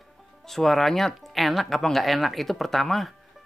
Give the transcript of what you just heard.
Suaranya enak apa nggak enak itu pertama.